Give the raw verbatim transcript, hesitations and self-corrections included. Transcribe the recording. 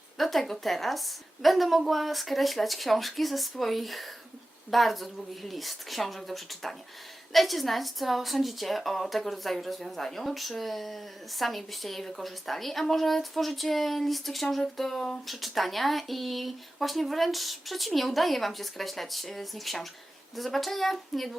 Dlatego teraz będę mogła skreślać książki ze swoich bardzo długich list książek do przeczytania. Dajcie znać, co sądzicie o tego rodzaju rozwiązaniu, czy sami byście jej wykorzystali, a może tworzycie listy książek do przeczytania i właśnie wręcz przeciwnie, udaje Wam się skreślać z nich książki. Do zobaczenia niedługo.